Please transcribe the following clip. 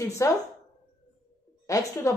Itself x to the